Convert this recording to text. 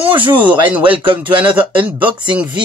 Bonjour and welcome to another unboxing.